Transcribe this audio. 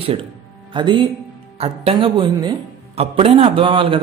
అది అడ్డంగా పోయింది. అప్పుడైనా అర్థం అవ్వాలి కదా.